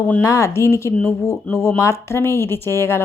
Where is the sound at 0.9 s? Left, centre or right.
Centre.